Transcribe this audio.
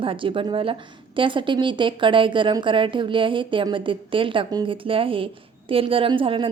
भाजी बनवायला. त्यासाठी मी इथे कढाई गरम करायला ठेवली आहे. त्यामध्ये तेल टाकून घेतले आहे. तेल गरम झाल्यानंतर.